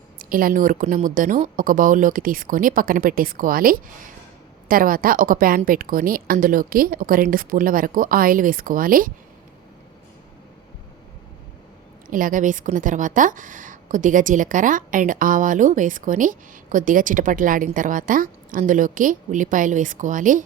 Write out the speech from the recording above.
ఇలా నూరుకున్న ముద్దను ఒక బౌల్లోకి తీసుకొని పక్కన పెట్టేసుకోవాలి. తర్వాత ఒక ప్యాన్ పెట్టుకొని అందులోకి ఒక 2 స్పూన్ల వరకు ఆయిల్ వేసుకోవాలి. ఇలాగ వేసుకున్న తర్వాత కొద్దిగా జీలకర్ర అండ్ ఆవాలు వేసుకొని కొద్దిగా చిటపటలాడిన తర్వాత అందులోకి ఉల్లిపాయలు వేసుకోవాలి.